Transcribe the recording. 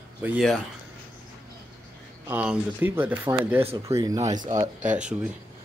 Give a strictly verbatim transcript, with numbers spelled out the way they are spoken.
But yeah, um, the people at the front desk are pretty nice, uh, actually.